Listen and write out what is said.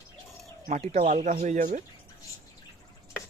মাটিটাও আলগা হয়ে যাবে।